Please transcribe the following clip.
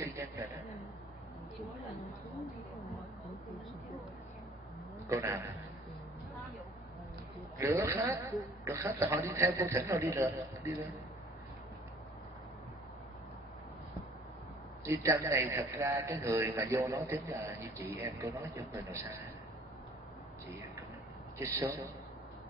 Phi Nhân rồi đó. Cô nào? Được hết, được hết là họ đi theo cô thỉnh rồi đi lên, đi lên. Như Trân này thật ra cái người mà vô nói chính là như chị em cô nói chứ không người nào xa. Chị em cô nói chết sớm.